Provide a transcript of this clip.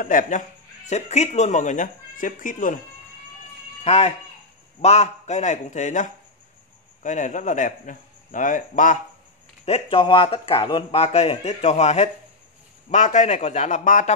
Rất đẹp nhá. Xếp khít luôn mọi người nhá, xếp khít luôn. 2, 3, cây này cũng thế nhá. Cây này rất là đẹp nhá. Đấy, 3. Tết cho hoa tất cả luôn, ba cây này Tết cho hoa hết. Ba cây này có giá là 300.